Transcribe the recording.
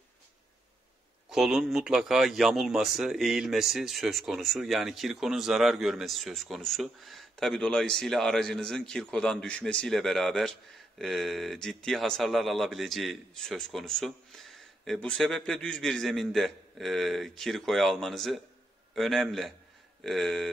Kolun mutlaka yamulması, eğilmesi söz konusu. Yani kirkonun zarar görmesi söz konusu. Tabi dolayısıyla aracınızın kirkodan düşmesiyle beraber ciddi hasarlar alabileceği söz konusu. Bu sebeple düz bir zeminde kirkoyu almanızı önemli.